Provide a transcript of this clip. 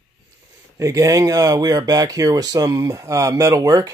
Hey gang, we are back here with some metal work.